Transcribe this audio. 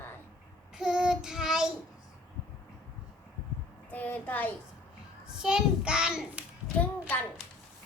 คือไทย คือไทย เช่นกัน เช่นกัน